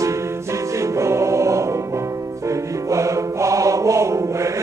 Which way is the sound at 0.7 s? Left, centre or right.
Right.